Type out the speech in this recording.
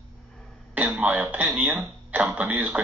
In my opinion, companies